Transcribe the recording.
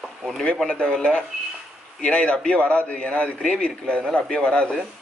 ஒன்றுமே பண்ண தேவையில்ல, ஏன்னா இது அப்படியே வராது. ஏன்னா அது கிரேவி இருக்குல்ல, அதனால அப்படியே வராது.